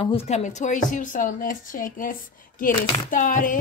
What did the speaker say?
Who's coming towards you. So let's check. Let's get it started.